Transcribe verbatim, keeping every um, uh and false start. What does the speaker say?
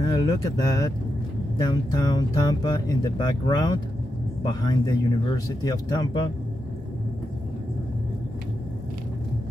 Now look at that, downtown Tampa in the background, behind the University of Tampa.